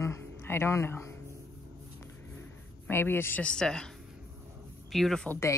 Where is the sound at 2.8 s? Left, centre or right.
Centre.